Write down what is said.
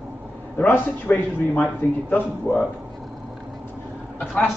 There are situations where you might think it doesn't work. A classic